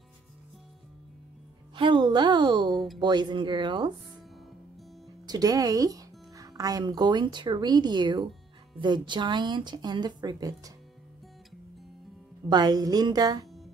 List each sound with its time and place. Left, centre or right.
1.8 s speech: centre
5.2 s speech: centre
12.4 s speech: centre